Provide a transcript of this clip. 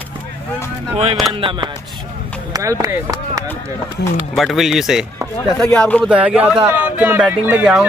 We win the match. Well played. What will you say? जैसा कि आपको बताया गया था कि मैं बैटिंग में गया हूँ।